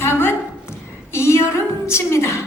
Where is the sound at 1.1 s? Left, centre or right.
Left.